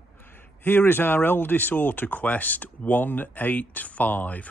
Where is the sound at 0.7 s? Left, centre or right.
Left.